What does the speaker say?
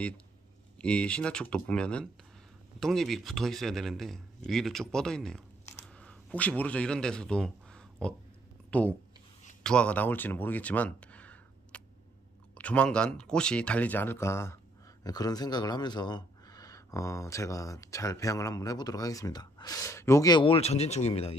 이 신화촉도 보면은 떡잎이 붙어 있어야 되는데 위로 쭉 뻗어 있네요. 혹시 모르죠. 이런 데서도 또 두화가 나올지는 모르겠지만 조만간 꽃이 달리지 않을까 그런 생각을 하면서 제가 잘 배양을 한번 해보도록 하겠습니다. 요게 올 전진촉입니다.